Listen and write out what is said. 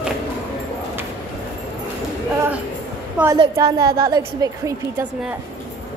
Well, I look down there, that looks a bit creepy, doesn't it?